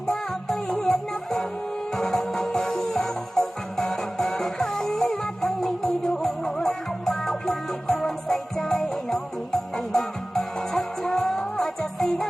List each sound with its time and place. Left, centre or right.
0.1 s music: centre